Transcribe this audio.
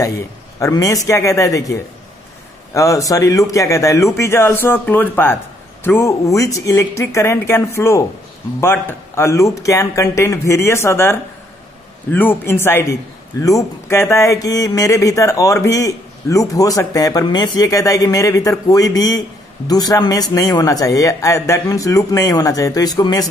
चाहिए। और मेश क्या कहता है देखिए, सॉरी लूप क्या कहता है, loop is also close path through which electric current can flow, but a loop can contain various other loop inside it. Loop कहता है कि मेरे भीतर और भी लूप हो सकते हैं, पर मेश ये कहता है कि मेरे भीतर कोई भी दूसरा मेश नहीं होना चाहिए, that means loop नहीं होना चाहिए, तो इसको मेश।